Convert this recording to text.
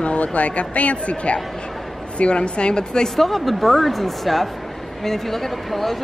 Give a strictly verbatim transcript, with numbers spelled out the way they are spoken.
Look like a fancy couch. See what I'm saying? But they still have the birds and stuff. I mean, if you look at the pillows.